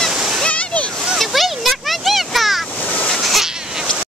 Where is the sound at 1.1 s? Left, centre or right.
Centre.